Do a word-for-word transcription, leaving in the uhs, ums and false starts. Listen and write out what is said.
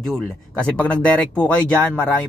Kasi pag nag-direct po kayo dyan, marami